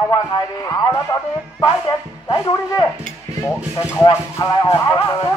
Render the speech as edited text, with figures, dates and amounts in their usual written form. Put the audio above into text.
ว่าไงดี เอาแล้วตอนนี้ไปเด็ดไหนดูดิ โอ้แต่ถอดอะไรออกหมดเลย